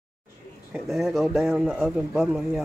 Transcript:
And there go down in the oven bubbling, y'all.